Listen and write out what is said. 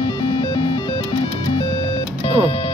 Oh.